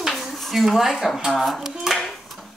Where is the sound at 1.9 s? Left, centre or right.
Centre.